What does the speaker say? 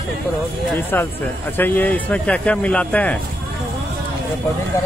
ऊपर हो गया। 20 साल से। अच्छा, ये इसमें क्या क्या मिलाते हैं? रिकॉर्डिंग।